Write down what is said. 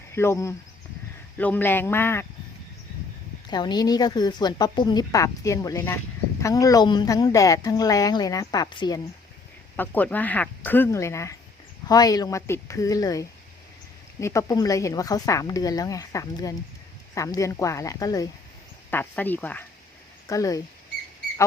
ลมแรงมาก แถวนี้นี่ก็คือสวนป้าปุ้มนี่ปราบเซียนหมดเลยนะ ทั้งลมทั้งแดดทั้งแรงเลยนะปราบเซียน ปรากฏว่าหักครึ่งเลยนะ ห้อยลงมาติดพื้นเลย นี่ป้าปุ้มเลยเห็นว่าเขา3 เดือนแล้วไง3 เดือน 3 เดือนกว่าแล้วก็เลย ตัดซะดีกว่า ก็เลย เอา